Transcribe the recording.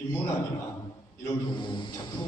인문학이나 이런 경우 작품.